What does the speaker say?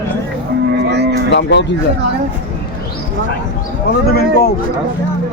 দাম কত তুই? কত দেবেন কও?